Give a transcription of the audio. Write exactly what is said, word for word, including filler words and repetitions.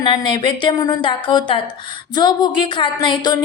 नैवेद्य म्हणून दाखवतात. जो भुगी खात नाही तो.